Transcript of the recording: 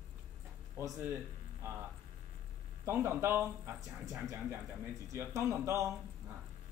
或是啊，咚咚咚啊，讲讲讲讲讲没几句，咚咚咚啊。